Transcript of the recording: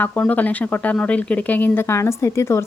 ಹಾಕೊಂಡು ಕನೆಕ್ಷನ್ ಕೊಟ್ಟಾರ ನೋಡ್ರಿ. ಇಲ್ಲಿ ಕಿಟಕಿಯಾಗಿಂದ ಕಾಣಿಸ್ತೈತಿ.